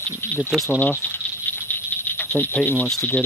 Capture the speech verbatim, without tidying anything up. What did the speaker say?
Get this one off. I think Peyton wants to get it.